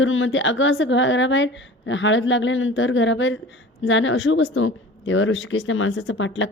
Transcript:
धरून म्हणते, अगं असं घराबाहेर हळद लागल्यानंतर घराबाहेर जाणं अशुभ असतो. तेव्हा ऋषिकेश त्या माणसाचा पाठलाग.